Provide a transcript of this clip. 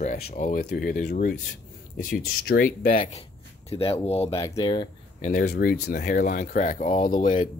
Trash all the way through here. There's roots. It shoots straight back to that wall back there, and there's roots in the hairline crack all the way.